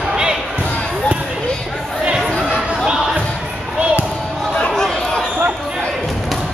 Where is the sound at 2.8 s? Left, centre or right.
Centre.